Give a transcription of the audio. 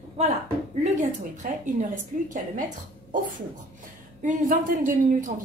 Voilà, le gâteau est prêt, il ne reste plus qu'à le mettre au four. Une vingtaine de minutes environ.